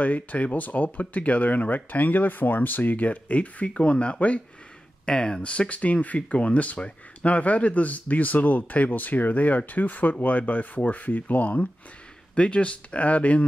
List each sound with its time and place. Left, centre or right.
0.0 s speech: left
5.0 s speech: centre
5.4 s speech: left